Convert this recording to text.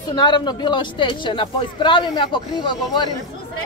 Su naravno bila oštećena. Ispravi me ako krivo govorim.